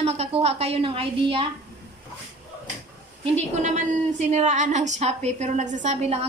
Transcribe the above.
Makakuha kayo ng idea. Hindi ko naman siniraan ang Shopee, pero nagsasabi lang.